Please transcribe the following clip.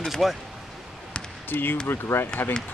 Is what? Do you regret having